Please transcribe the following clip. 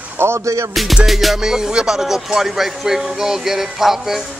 All day, every day, you know what I mean? We about to go party right quick. We're gonna get it poppin'.